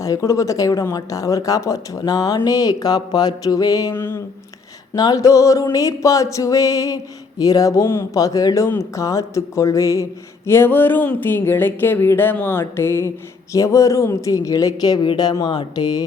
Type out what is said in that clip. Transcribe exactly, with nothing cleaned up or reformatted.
குடும்பத்தை கைவிட மாட்டார். அவர் காப்பாற்றுவார். நானே காப்பாற்றுவேன், நாள்தோறும் நீர் பாய்ச்சுவேன், இரவும் பகலும் காத்து கொள்வேன், எவரும் தீங்கிழைக்க விட மாட்டேன், எவரும் தீங்கிழைக்க விட மாட்டேன்.